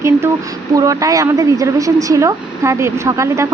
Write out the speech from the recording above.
কিন্তু পুরোটাই আমাদের রিজার্ভেশন ছিল। আর সকালে দেখো।